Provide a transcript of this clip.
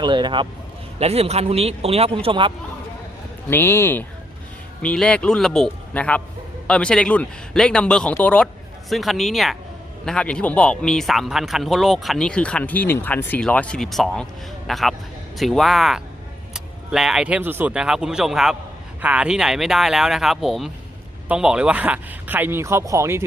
เลยนะครับ และที่สำคัญตรงนี้ครับคุณผู้ชมครับ นี่ มีเลขรุ่นระบุนะครับ เออไม่ใช่เลขรุ่น เลข number ของตัวรถ ซึ่งคันนี้เนี่ยนะครับอย่างที่ผมบอกมี 3,000 คันทั่วโลก คันนี้คือคันที่ 1,442 นะครับ ถือว่า rare item สุดๆนะครับคุณผู้ชมครับ หาที่ไหนไม่ได้แล้วนะครับผม ต้องบอกเลยว่า ใครมีครอบครองนี่ถือ